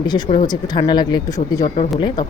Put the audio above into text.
বিশেষ করে হচ্ছে একটু ঠান্ডা লাগলে, একটু সর্দি জ্বর টর হলে তখন।